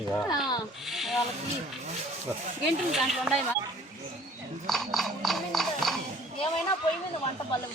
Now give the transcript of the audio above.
వాళ్ళకి గెంటులు దాంట్లో ఉన్నాయి. ఏమైనా పొయ్యి మీద వంట బలం.